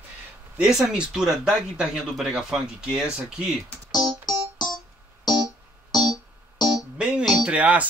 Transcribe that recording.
Essa mistura da guitarrinha do brega funk, que é essa aqui, bem entre aspas.